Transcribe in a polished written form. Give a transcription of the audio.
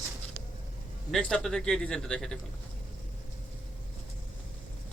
Next আপনাদেরকে এই ডিজাইনটা দেখে দেখুন।